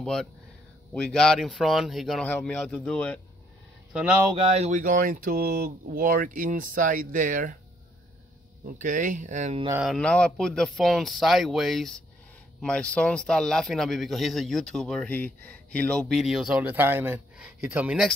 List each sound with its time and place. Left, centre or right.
0.0 s speech: centre
3.9 s speech: centre
4.4 s speech: right
8.6 s speech: right
9.7 s speech: centre